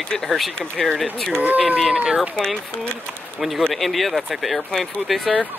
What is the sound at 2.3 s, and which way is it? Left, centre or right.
Speech, centre.